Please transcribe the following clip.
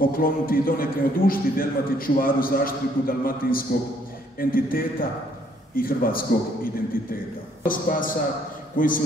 Pokloniti i donekle odužiti Delmati čuvaru zaštitniku dalmatinskog entiteta i hrvatskog identiteta. Spasa koji se